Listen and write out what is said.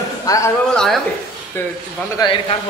R ball I am. বন্ধ কর, এর কার।